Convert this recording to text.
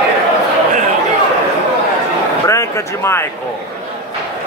Branca de Michael.